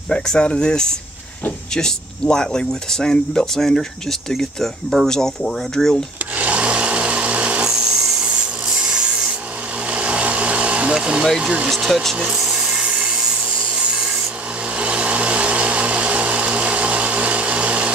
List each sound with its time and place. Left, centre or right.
0.1 s speech: centre
6.3 s wood: right
7.6 s rub: centre
8.3 s rub: right
9.8 s vehicle: right
11.3 s speech: right
11.9 s speech: centre
12.4 s wood: centre
14.8 s engine: right